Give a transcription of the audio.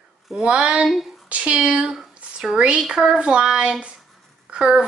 1, 2, 3 curved lines, curved